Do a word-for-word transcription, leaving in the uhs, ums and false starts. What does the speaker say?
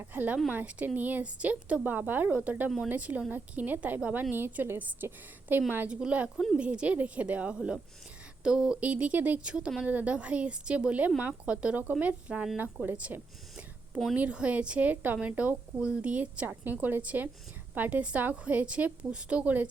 দেখালাম মাছটা নিয়ে এসছে। তো বাবার অতটা মনে ছিল না কিনে, তাই বাবা নিয়ে চলে এসছে। তাই মাছগুলো এখন ভেজে রেখে দেওয়া হলো। তো এইদিকে দেখছো তোমাদের দাদাভাই এসছে বলে মা কত রকমের রান্না করেছে। পনির হয়েছে, টমেটো কুল দিয়ে চাটনি করেছে, পাটের শাক হয়েছে, পোস্ত করেছে।